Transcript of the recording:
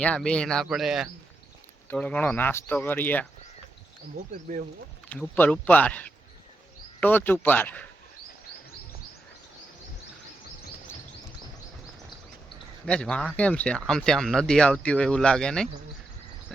ત્યાં બેહીને આપણે થોડો ઘણો નાસ્તો કરીએ. ઉપર ઉપર ટોચ ઉપર. ગાઈસ, વાં કેમ છે? આમથી આમ નદી આવતી હોય એવું લાગે નહીં?